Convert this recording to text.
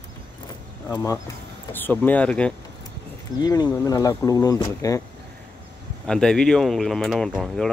ஆமாம், செம்மையாக இருக்குது. ஈவினிங் வந்து நல்லா குளு குளுன்னு இருக்கேன். அந்த வீடியோ உங்களுக்கு நம்ம என்ன பண்ணுறோம், இதோட.